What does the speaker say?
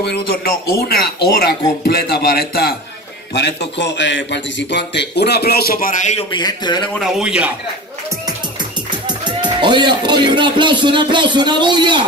Minutos, no, una hora completa para estos participantes. Un aplauso para ellos, mi gente, denle una bulla. Oye, un aplauso, un aplauso, una bulla.